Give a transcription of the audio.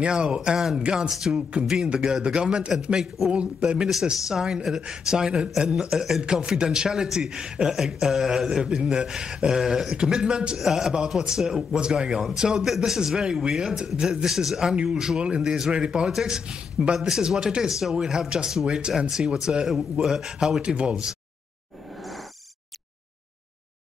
And Gantz to convene the government and make all the ministers sign a confidentiality commitment about what's going on. So this is very weird. This is unusual in the Israeli politics, but this is what it is. So we'll have just to wait and see how it evolves.